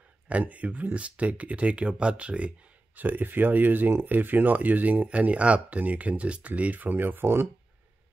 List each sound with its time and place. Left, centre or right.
0.3 s speech: right
3.0 s speech: right
6.9 s speech: right